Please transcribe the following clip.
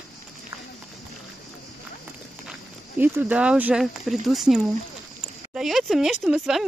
И туда уже приду, сниму. Сдается мне, что мы с вами